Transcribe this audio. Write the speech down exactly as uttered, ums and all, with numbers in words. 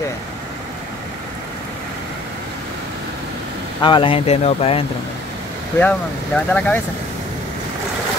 Ah, va la gente de nuevo para adentro. Cuidado, mami. Levanta la cabeza.